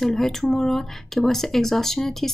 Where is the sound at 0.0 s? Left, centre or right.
Centre.